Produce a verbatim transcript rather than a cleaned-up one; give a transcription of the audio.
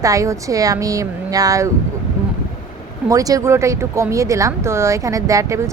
তাই হচ্ছে আমি মরিচের গুঁড়োটা একটু কমিয়ে দিলাম। তো এখানে দেড় টেবিল।